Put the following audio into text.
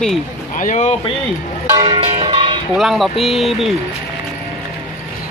Pi. Ayo, Pi. Pulang toh, Pi, Pi.